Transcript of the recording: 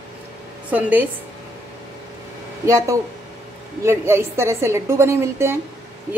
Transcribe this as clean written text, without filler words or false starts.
संदेश या तो इस तरह से लड्डू बने मिलते हैं।